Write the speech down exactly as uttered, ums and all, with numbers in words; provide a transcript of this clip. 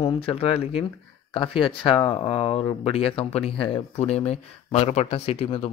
Home चल रहा है, लेकिन काफ़ी अच्छा और बढ़िया कंपनी है पुणे में, मगरपट्टा सिटी में तो।